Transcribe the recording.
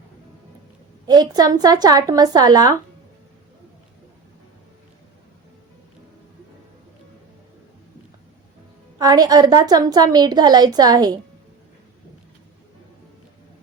1 चमचा चाट मसाला आणि अर्धा चमचा मीठ घालायचं आहे.